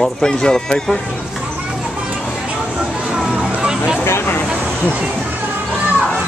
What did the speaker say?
A lot of things out of paper. Nice camera.